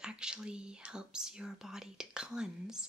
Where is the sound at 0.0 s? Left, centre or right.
Centre.